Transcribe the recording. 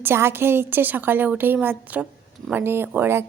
চা খেয়ে নিচ্ছে সকালে উঠেই মাত্র, মানে ওর এক।